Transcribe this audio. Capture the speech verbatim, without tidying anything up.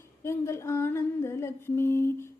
எங்கள் ஆனந்த லக்ஷ்மி.